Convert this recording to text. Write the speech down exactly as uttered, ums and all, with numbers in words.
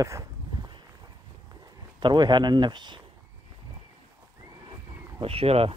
ترويح على النفس والشراء.